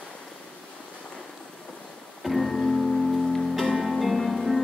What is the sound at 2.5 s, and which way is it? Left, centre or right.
Music, centre.